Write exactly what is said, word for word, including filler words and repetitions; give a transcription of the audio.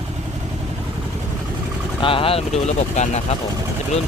อ่าถ้าเรามาดูระบบกันนะครับผมจะเป็นรุ่น